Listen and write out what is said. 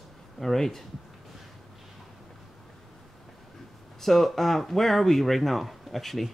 All right. So where are we right now, actually?